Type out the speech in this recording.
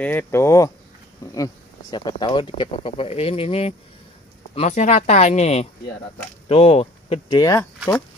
Tuh. Siapa tahu dikepo-kepoin ini. Maksudnya rata ini. Iya, rata. Tuh, gede ya. Tuh.